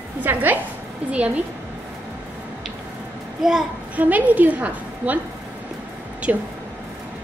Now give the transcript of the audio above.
Is that good? Is it yummy? Yeah. How many do you have? 1, 2.